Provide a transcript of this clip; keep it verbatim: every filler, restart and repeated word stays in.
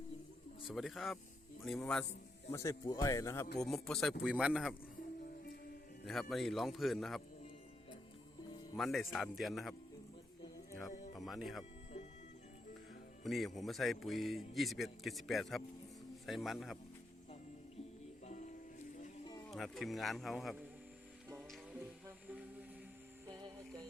สวัสดีครับวันนี้มามามาใส่ปุ๋ยอ้อยนะครับ ผมมาใส่ปุ๋ยมันนะครับ นะครับวันนี้ล้องพื้นนะครับ มันได้สามเดือนนะครับ นี่ครับ ประมาณนี้ครับ วันนี้ผมมาใส่ปุ๋ยยี่สิบเอ็ดเจ็ดสิบแปดครับ ใส่มันนะครับ นะครับทีมงานเขาครับ